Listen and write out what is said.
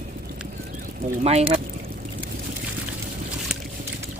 มุงไม้ครับ